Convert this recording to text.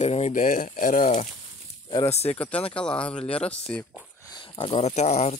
Terem uma ideia, era seco até naquela árvore ali, era seco. Agora até a árvore.